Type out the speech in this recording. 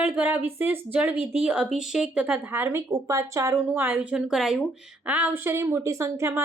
દ્વારા વિશેષ જળવિધિ, અભિષેક તથા ધાર્મિક ઉપચારોનું આયોજન કરાયું. આ અવસરે મોટી સંખ્યામાં